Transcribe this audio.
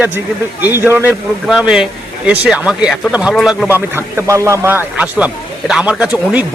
আছি, কিন্তু এই ধরনের প্রোগ্রামে এসে আমাকে এতটা ভালো লাগলো বা আমি থাকতে পারলাম বা আসলাম, এটা আমার কাছে অনেক।